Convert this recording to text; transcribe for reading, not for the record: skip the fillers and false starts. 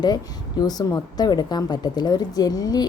Juice മൊത്തം എടുക്കാൻ പറ്റത്തില്ല. ഒരു ജെല്ലി.